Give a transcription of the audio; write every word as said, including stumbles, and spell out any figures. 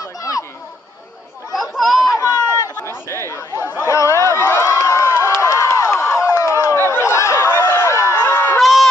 Like my game. Go, Nice save. Go, him!